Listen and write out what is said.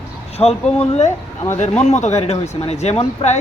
স্বল্প মূল্যে আমাদের মন মতো গাড়িটা হয়েছে, মানে যেমন প্রাইস।